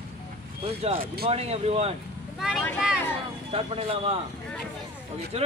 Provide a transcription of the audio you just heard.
புரிஞ்சா? Good morning everyone. Start பண்ணிடலாமா? Okay.